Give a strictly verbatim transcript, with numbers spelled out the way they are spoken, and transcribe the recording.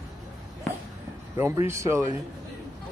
Don't be silly.